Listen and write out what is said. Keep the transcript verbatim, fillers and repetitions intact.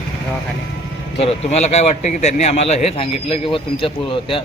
दवाखाने. बरं, तुम्हाला काय वाटतं की त्यांनी आम्हाला हे सांगितलं की बा तुमच्या पु- त्या.